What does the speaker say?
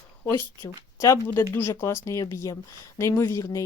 Ось цю. Ця буде дуже класний об'єм, неймовірний.